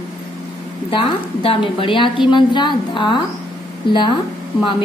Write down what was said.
दा, दा में बड़े आ की मात्रा, दा, ला, मा में।